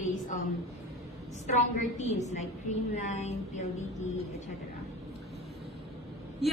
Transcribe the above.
Face stronger teams like Creamline, PLDT, etc.?